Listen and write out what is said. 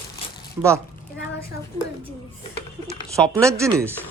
বাহ, এটা আমার স্বপ্নের জিনিস। স্বপ্নের জিনিস।